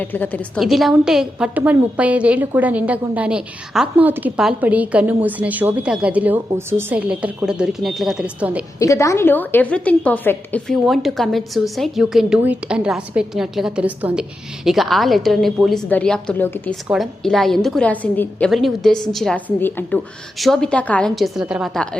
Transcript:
తెలుస్తోంది. ఇదిలా ఉంటే పట్టుమని 35 ఏళ్లు కూడా నిండకుండానే ఆత్మాహుతికి పాల్పడి కన్ను మూసిన శోభిత గదిలో ఓ సూసైడ్ లెటర్ కూడా దొరికినట్లుగా తెలుస్తోంది. ఇక దానిలో "Everything perfect, if you want to commit suicide, you can do it" అని రాసి పెట్టినట్లుగా తెలుస్తోంది. ఇక ఆ లెటర్ ని పోలీసు దర్యాప్తులోకి తీసుకోవడం, ఇలా ఎందుకు రాసింది, ఎవరిని ఉద్దేశించి రాసింది అంటూ శోభిత కాలం చేసిన తర్వాత.